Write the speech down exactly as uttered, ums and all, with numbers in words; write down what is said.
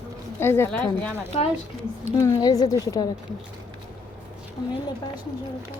এই যে একখান। হুম, এই যে দুশো টাকা একখান। আমি এলে পাঁচ।